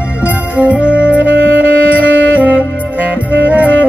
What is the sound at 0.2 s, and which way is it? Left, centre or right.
Music, right.